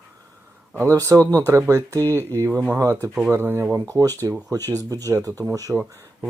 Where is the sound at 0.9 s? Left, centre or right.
Right.